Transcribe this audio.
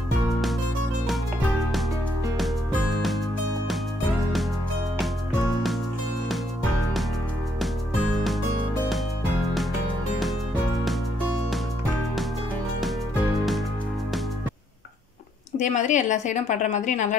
இதே மாதிரி எல்லா சைடும் படுற மாதிரி நல்லா